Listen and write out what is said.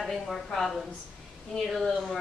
Having more problems. You need a little more.